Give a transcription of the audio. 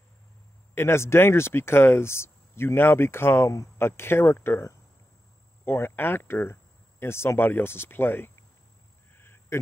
And that's dangerous because you now become a character or an actor in somebody else's play. In